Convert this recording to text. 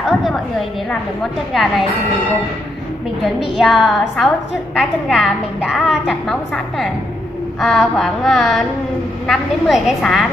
Ớt nha mọi người. Để làm được món chân gà này thì mình chuẩn bị 6 chiếc cái chân gà mình đã chặt móng sẵn này, khoảng 5 đến 10 cái sả.